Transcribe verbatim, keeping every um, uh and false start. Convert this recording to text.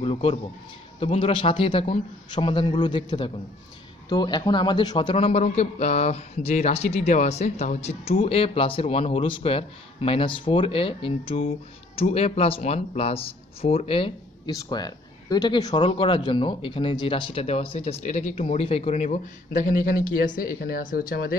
করব। তো বন্ধুরা, সাথেই থাকুন, সমাধানগুলো দেখতে থাকুন। তো এখন আমাদের সতেরো নম্বর অঙ্কে যে রাশিটি দেওয়া আছে তা হচ্ছে টু এ প্লাসের one whole square minus four a into two a plus one plus four a square. তো এটাকে সরল করার জন্য এখানে যে রাশিটা দেওয়া আছে, জাস্ট এটাকে একটু মডিফাই করে নিব। দেখেন এখানে কি আছে, এখানে আছে হচ্ছে আমাদের।